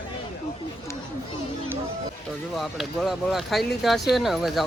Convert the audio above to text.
તો જો આપણે ગોળા બોળા ખાઈ લીધા છે ને હવે.